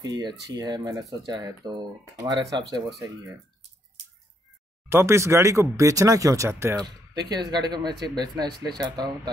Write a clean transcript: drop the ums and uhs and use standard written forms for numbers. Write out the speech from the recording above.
अच्छी है, मैंने सोचा है, तो हमारे हिसाब से वो सही है। तो आप इस गाड़ी को बेचना क्यों चाहते हैं आप? देखिए, इस गाड़ी को मैं बेचना इसलिए चाहता हूँ।